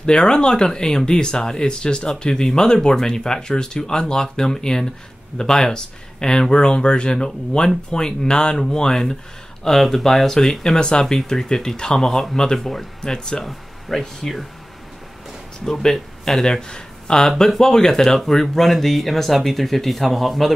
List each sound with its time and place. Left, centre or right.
0.0 s speech: left
9.7 s speech: centre
13.0 s speech: centre
13.4 s speech: centre
15.6 s speech: centre